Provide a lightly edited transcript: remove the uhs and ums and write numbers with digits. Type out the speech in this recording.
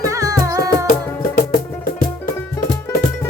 না।